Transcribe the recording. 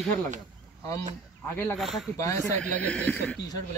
इधर लगा था? हम आगे लगा था कि बाएं साइड लगे थे, 163।